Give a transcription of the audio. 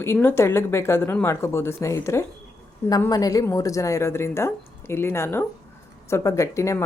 ಇನ್ನೂ ತೆಳ್ಳಗೆ ಬೇಕಾದ್ರೂ ಮಾಡ್ಕೋಬೋದು ಸ್ನೇಹಿತರೆ. ನಮ್ಮ ಮನೇಲಿ 3 ಜನ ಇರೋದ್ರಿಂದ ಇಲ್ಲಿ ನಾನು ಸ್ವಲ್ಪ ಗಟ್ಟಿನೇ.